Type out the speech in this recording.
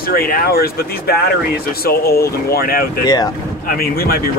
Or 8 hours, but these batteries are so old and worn out that, I mean, we might be